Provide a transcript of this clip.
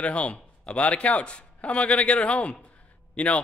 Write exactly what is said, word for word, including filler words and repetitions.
It home? I bought a couch. How am I gonna get it home? You know,